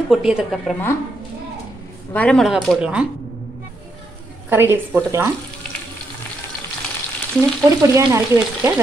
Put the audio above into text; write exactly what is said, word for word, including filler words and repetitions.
பொட்டியதுக்கு அப்புறமா வர மிளகா போடலாம், கறி லீவ்ஸ் போட்டுக்கலாம். சின்ன பொடி பொடியாக நறுக்கி வச்சுருக்க.